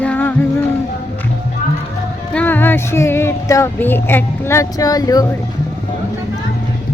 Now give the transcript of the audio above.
আসে তবে একলা চলো।